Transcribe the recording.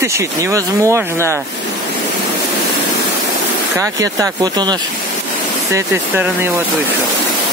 Вытащить невозможно. Как я так? Вот он аж с этой стороны вот вышел.